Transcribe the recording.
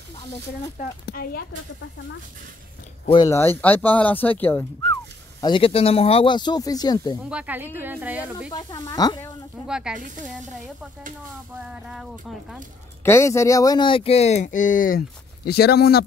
No, hombre, pero no está. Allá creo que pasa más. Pues ahí pasa la sequía, ve. Así que tenemos agua suficiente. Un guacalito hubieran traído los bichos. Pasa más, ¿Ah? Creo, no sé. Un guacalito hubieran traído porque no puede agarrar agua con el canto. Kevin, sería bueno de que hiciéramos una